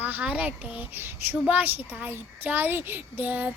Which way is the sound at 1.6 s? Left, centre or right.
Right.